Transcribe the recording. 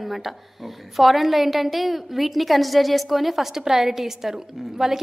అనమాట. ఫారెన్లో ఏంటంటే వీటిని కన్సిడర్ చేసుకొని ఫస్ట్ ప్రయారిటీ ఇస్తారు వాళ్ళకి.